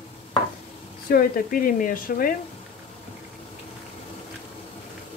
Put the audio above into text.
Все это перемешиваем.